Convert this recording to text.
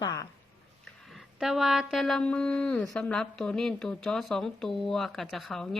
3 แต่ว่าแต่ละมือสำหรับตัวเน้นตัวเจาะสองตัวก็จะเข้าย